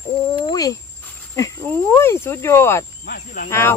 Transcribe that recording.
อุ้ย อุ้ย สุดยอด มาทีหลัง ห้า